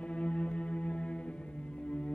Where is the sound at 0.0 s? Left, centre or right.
Left.